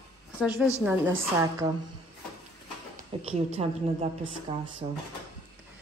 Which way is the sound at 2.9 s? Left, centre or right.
Right.